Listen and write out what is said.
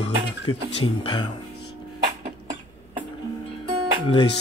Of 15 pounds. They